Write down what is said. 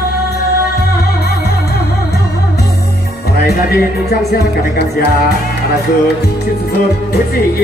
来这边掌声，感谢感谢，来自七出为止。